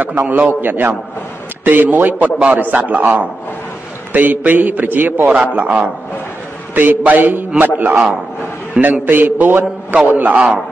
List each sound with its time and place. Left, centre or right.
0.0 s a man's voice: right